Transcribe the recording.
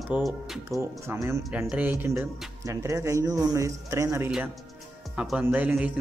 അപ്പോൾ ഇപ്പോൾ സമയം 2:30 ആയിട്ടുണ്ട്. 2:30 കഴിഞ്ഞു തോന്നുന്നു ഗൈസ്, ഇത്രയെന്നറിയില്ല. അപ്പോൾ എന്തായാലും ഗൈസ്.